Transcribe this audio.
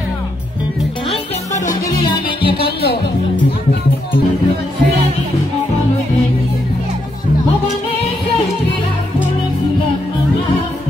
An tɛ madɔnkili la mɛ ɲɛ kan lɔ. Sira ni mɔgɔ lo ɲɛ. Mɔgɔ ne fɛn kila bolo fila mama.